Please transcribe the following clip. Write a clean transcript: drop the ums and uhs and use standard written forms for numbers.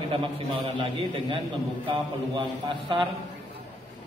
Kita maksimalkan lagi dengan membuka peluang pasar.